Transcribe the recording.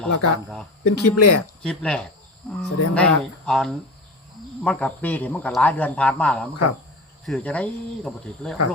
แล้วก็เป็นคลิปแรก คลิปแรก แสดง ใน ว่า อ่านมันกับปีนี่มันก็หลายเดือนผ่านมาแล้วมันก็ ครับ ถือจะได้ก็บ่ถือเลย ครับ